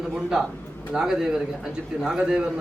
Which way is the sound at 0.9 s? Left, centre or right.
Centre.